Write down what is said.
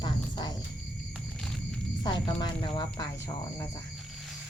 ตาลใส่ ใส่ประมาณแบบว่าปลายช้อนนะจ๊ะ